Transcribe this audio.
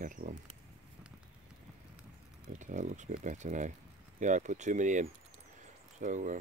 Kettle on. But it looks a bit better now. Yeah, I put too many in. So.